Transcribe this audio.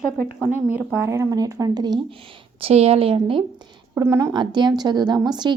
పెట్టుకొని మీరు పారాయణం అనేటువంటిది చేయాలి అండి. ఇప్పుడు మనం అధ్యాయం చదువుదాము. శ్రీ.